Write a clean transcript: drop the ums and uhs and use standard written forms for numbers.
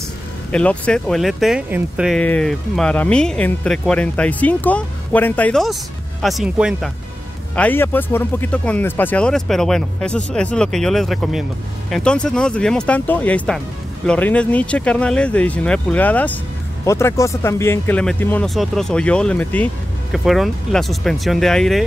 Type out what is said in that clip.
El offset o el ET entre, para mí, entre 45, 42 a 50. Ahí ya puedes jugar un poquito con espaciadores, pero bueno, eso es lo que yo les recomiendo. Entonces no nos desviemos tanto y ahí están los rines Niche, carnales, de 19 pulgadas. Otra cosa también que le metimos nosotros, o yo le metí, que fueron la suspensión de aire.